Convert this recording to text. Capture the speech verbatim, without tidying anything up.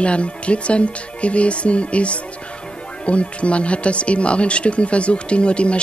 Glitzernd gewesen ist. Und man hat das eben auch in Stücken versucht, die nur die